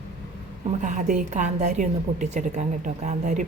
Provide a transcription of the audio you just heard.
നമുക്ക് ആദ്യം ഈ കാന്താരി ഒന്ന് പൊട്ടിച്ചെടുക്കാം കേട്ടോ. കാന്താരി.